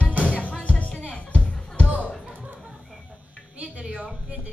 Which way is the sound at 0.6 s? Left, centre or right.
Left.